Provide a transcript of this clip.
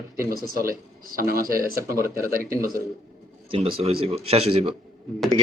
3 বছর চলে, সামনের মাসে সেপ্টেম্বরের 13 তারিখ 3 বছর হবে। 3 বছর হয়ে যাব, শেষ হয়ে যাব।